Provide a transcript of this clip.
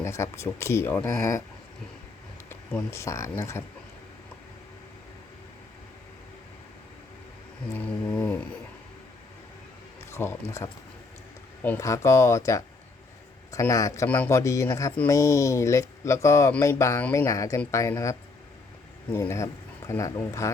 นะครับเขียวๆนะฮะ มวลสารนะครับ นี่ ขอบนะครับ องค์พระก็จะ ขนาดกำลังพอดีนะครับ ไม่เล็กแล้วก็ไม่บางไม่หนาเกินไปนะครับ นี่นะครับ ขนาดองค์พระ